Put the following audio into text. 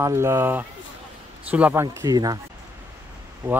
Sulla panchina.